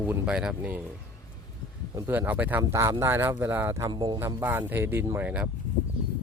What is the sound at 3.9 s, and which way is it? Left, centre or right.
Speech, right.